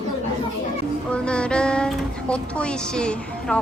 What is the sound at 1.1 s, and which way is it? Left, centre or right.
A woman's voice, centre.